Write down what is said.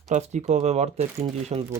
Plastikowe warte 50 zł.